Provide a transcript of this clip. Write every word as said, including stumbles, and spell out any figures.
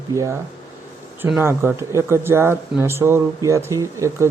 રૂપિયા. જુનાગઢ એક હજાર ને સો રૂપિયાથી એક.